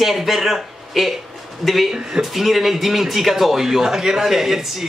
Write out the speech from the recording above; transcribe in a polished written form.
Server e deve finire nel dimenticatoio. Hackerare.